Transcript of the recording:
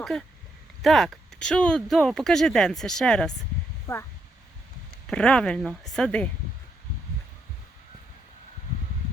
Так, чудово. Покажи денце ще раз. Два. Правильно, сади.